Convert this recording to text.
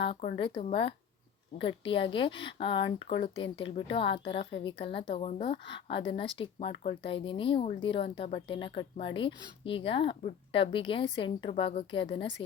ಹಾಕ್ಕೊಂಡ್ರೆ ತುಂಬ ಗಟ್ಟಿಯಾಗಿ ಅಂಟ್ಕೊಳ್ಳುತ್ತೆ ಅಂತೇಳ್ಬಿಟ್ಟು ಆ ಥರ ಫೆವಿಕಾಲ್ನ ತೊಗೊಂಡು ಅದನ್ನು ಸ್ಟಿಕ್ ಮಾಡ್ಕೊಳ್ತಾ ಇದ್ದೀನಿ. ಉಳಿದಿರೋವಂಥ ಬಟ್ಟೆನ ಕಟ್ ಮಾಡಿ ಈಗ ಟಬ್ಬಿಗೆ ಸೆಂಟ್ರ್ ಭಾಗಕ್ಕೆ ಅದನ್ನು.